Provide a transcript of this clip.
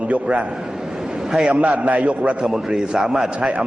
ยกร่าง ให้อำนาจนายกรัฐมนตรีสามารถใช้อำ